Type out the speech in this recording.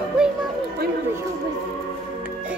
Wait, Mommy. Wait, Mommy.